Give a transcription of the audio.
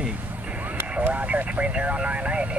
Roger, 3098.